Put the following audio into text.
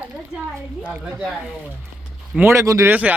મોડે ગુંદી રહેશે.